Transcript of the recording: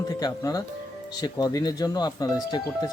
থেকে আপনারা সে কদিনের জন্য আপনারা স্টে করতে।